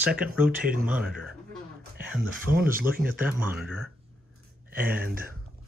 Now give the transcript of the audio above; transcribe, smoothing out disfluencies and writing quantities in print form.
Second rotating monitor, and the phone is looking at that monitor, and